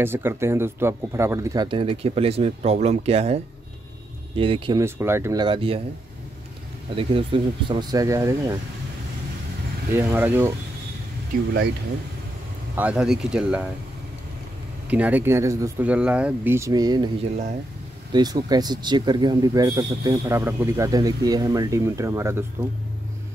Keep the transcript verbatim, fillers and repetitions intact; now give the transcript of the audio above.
कैसे करते हैं दोस्तों, आपको फटाफट दिखाते हैं। देखिए पहले इसमें प्रॉब्लम क्या है, ये देखिए हमने इसको लाइट में लगा दिया है। और देखिए दोस्तों इसमें समस्या क्या है, देखें ये हमारा जो ट्यूबलाइट है आधा देखिए जल रहा है, किनारे किनारे से दोस्तों जल रहा है, बीच में ये नहीं जल रहा है। तो इसको कैसे चेक करके हम रिपेयर कर सकते हैं, फटाफट आपको दिखाते हैं। देखिए ये है मल्टीमीटर हमारा दोस्तों।